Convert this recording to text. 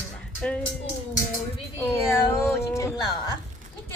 เออ โอ้ยพี่เดียวคิดถึงเหรอ